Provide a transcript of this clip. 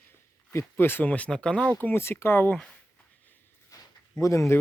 Підписуємось на канал, кому цікаво. Будемо дивитися.